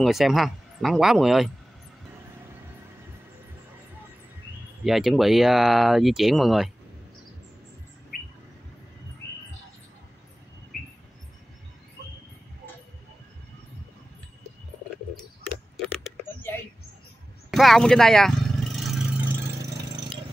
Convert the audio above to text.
Người xem ha, nắng quá mọi người ơi. Giờ chuẩn bị di chuyển mọi người. Có ông trên đây à.